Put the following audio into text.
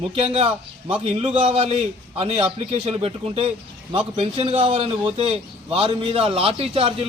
ముఖ్యంగా మాకు ఇండ్లు కావాలి అని అప్లికేషన్లు పెట్టుకుంటే, మాకు పెన్షన్ కావాలని పోతే వారి మీద లాఠీ చార్జీలు.